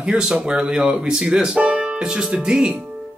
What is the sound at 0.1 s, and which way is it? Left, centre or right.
Speech, centre.